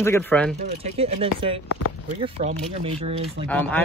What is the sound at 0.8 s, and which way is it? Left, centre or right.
Speech, right.